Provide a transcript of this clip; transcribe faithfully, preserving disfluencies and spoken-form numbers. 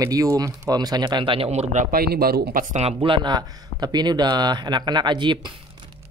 Medium. Kalau misalnya kalian tanya umur berapa, ini baru empat setengah bulan, A. Tapi ini udah enak-enak ajib.